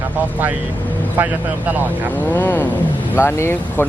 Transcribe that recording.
ครับเพราะไฟจะเติมตลอดครับ ร้านนี้คน